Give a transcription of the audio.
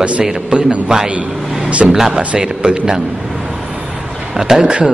អាសេរពឹសនឹងវាយសម្លាប់អាសេរពឹសនឹងទៅឃើ។